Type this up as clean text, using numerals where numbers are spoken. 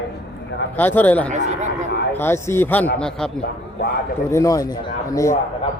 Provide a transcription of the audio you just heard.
ขายเท่าไหร่ล่ะ ขาย 4,000 นะครับนี่ ตัวน้อยๆนี่อันนี้